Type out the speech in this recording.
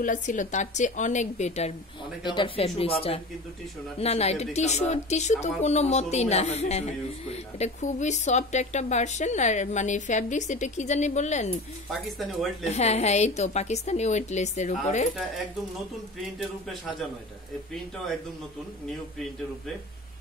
ছিল তার চেয়ে অনেক বেটার এটার ফ্যাব্রিক্সটা। কিন্তু টিস্যু না, না না, এটা টিস্যু তো কোনো মতেই না। এটা খুবই সফট একটা ভার্সন। আর মানে ফ্যাব্রিক্স এটা কি জানি বললেন? পাকিস্তানি ওয়েটলেস। হ্যাঁ হ্যাঁ, এই তো পাকিস্তানি ওয়েটলেস এর উপরে। এটা একদম নতুন প্রিন্টের উপরে সাজানো। এটা এই প্রিন্টটাও একদম নতুন, নিউ প্রিন্টের উপরে।